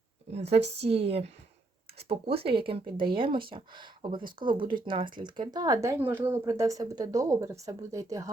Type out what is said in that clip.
За всі спокуси, яким піддаємося, обов'язково будуть наслідки. Да, день, можливо, пройде, все буде добре, все буде йти.